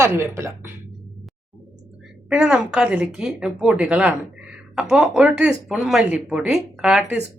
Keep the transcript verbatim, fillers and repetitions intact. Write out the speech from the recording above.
കറിവേപ്പില. പിന്നെ നമുക്കതിലേക്ക് പൊടികളാണ്. അപ്പോൾ ഒരു ടീസ്പൂൺ മല്ലിപ്പൊടി, കാ ടീസ്പൂൺ.